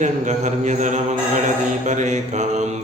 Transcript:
శ్రీరంగహర్మ్యదళమంగళదీపరేఖాం.